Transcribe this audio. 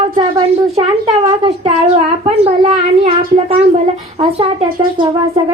गावचा बंडू शांत व कष्टाळू, आपण भला आणि आपलं काम भलं असा त्याचा स्वभाव. सगळ्या.